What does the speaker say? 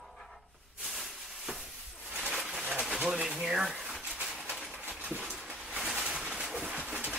I have the hood in here.